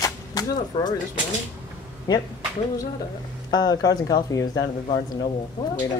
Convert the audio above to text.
You saw that Ferrari this morning? Yep. Where was that at? Cars and Coffee. It was down at the Barnes & Noble. What? Way down.